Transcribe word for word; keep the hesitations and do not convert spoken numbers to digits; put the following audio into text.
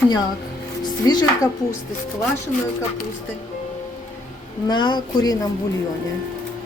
Няк свіжої капусти, з квашеної капусти на курином бульйоні.